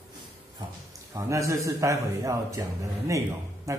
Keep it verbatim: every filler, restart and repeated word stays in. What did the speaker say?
好，好，那这是待会要讲的内容。那。